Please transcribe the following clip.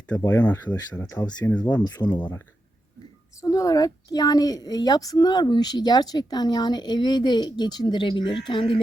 De bayan arkadaşlara tavsiyeniz var mı son olarak? Son olarak yani yapsınlar bu işi gerçekten, yani evi de geçindirebilir, kendileri.